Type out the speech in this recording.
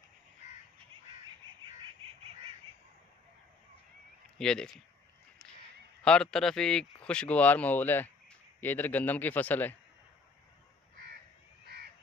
ये देखें, हर तरफ ही खुशगवार माहौल है। ये इधर गंदम की फसल है।